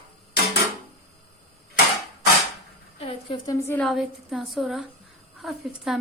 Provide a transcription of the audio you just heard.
Evet, köftemizi ilave ettikten sonra hafiften